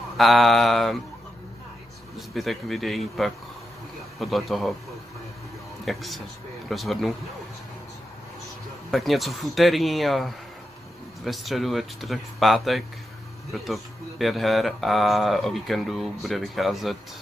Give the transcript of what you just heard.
A zbytek videí pak podle toho, jak se rozhodnu. Pak něco v úterý a ve středu, ve čtvrtek, v pátek, proto pět her a o víkendu bude vycházet.